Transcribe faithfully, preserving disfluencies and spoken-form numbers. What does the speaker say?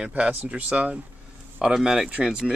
And passenger side. Automatic transmission.